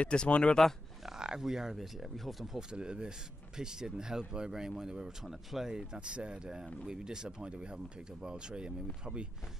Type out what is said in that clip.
Disappointed with that? We are a bit, yeah. We huffed and puffed a little bit. Pitch didn't help by bearing in mind that we were trying to play. That said, we'd be disappointed we haven't picked up all three. I mean, we probably